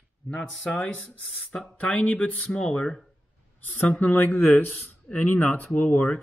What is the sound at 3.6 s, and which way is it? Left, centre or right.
Speech, left.